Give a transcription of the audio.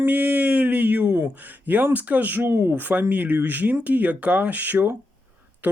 Фамілію. Я вам скажу фамілію жінки, яка що?